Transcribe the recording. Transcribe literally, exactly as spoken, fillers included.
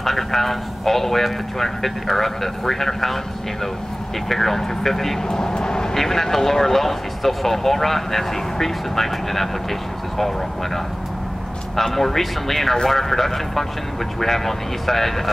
hundred pounds all the way up to two hundred fifty or up to three hundred pounds, even though he figured on two fifty. Even at the lower levels, he still saw hull rot, and as he increased his nitrogen applications, his hull rot went up. Uh, more recently, in our water production function, which we have on the east side